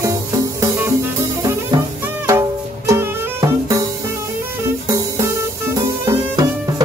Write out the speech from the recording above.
(no speech)